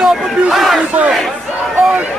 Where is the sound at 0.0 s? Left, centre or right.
Centre.